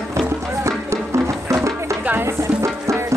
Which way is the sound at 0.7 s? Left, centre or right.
Right.